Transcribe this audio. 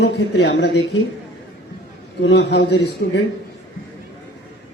ক্ষেত্রে আমরা দেখি কোনো হাউজের স্টুডেন্ট।